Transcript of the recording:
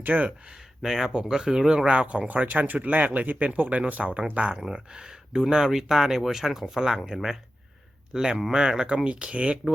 นะครับผมก็คือเรื่องราวของคอลเลกชันชุดแรกเลยที่เป็นพวกไดโนเสาร์ต่างๆเนอะ ดูหน้าริต้าในเวอร์ชั่นของฝรั่งเห็นไหม แหลมมากแล้วก็มีเค้กด้วย